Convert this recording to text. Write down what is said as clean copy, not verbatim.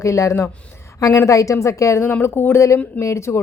ഇല്ലായിരുന്നോ, അങ്ങനത്തെ ഐറ്റംസ് ഒക്കെ ആയിരുന്നു നമ്മൾ കൂടുതലും മേടിച്ച്.